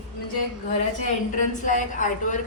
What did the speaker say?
म्हणजे घराच्या एंट्रन्सला एक आर्टवर्क.